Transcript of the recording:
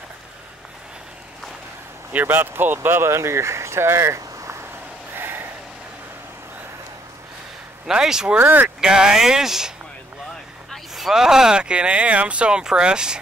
You're about to pull the Bubba under your tire. Nice work, guys. Fucking A, I'm so impressed.